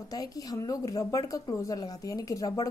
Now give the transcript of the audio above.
होता है कि हम लोग रबड़ का क्लोजर लगाते हैं, यानी कि रबड़।